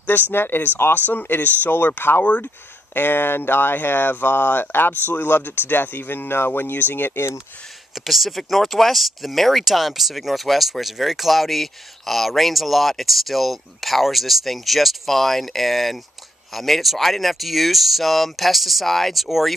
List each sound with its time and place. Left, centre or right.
0.3 s speech: left
7.9 s speech: centre